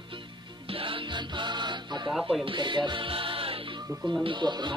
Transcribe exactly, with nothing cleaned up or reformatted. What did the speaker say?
Maka apa yang terjadi? Dukungan itu akan.